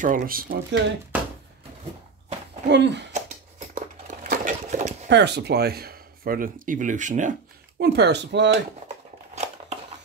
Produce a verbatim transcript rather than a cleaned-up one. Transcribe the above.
Controllers. Okay. One power supply for the Evolution, yeah? One power supply.